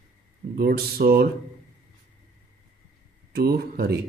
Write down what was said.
Goods sold to Hari.